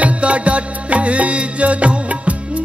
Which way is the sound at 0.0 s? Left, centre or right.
Right.